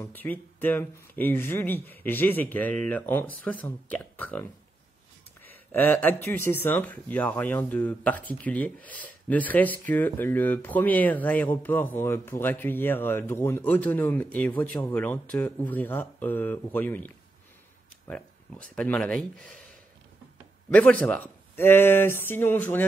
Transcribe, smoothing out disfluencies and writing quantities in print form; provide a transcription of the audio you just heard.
68 et Julie Jézéquel en 64. Actu, c'est simple, il n'y a rien de particulier. Ne serait-ce que le premier aéroport pour accueillir drones autonomes et voitures volantes ouvrira au Royaume-Uni. Voilà, bon, c'est pas demain la veille, mais faut le savoir. Sinon, journée